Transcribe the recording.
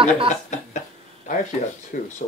I actually have two. So.